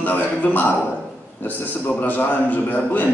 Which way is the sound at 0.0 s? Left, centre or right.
Left.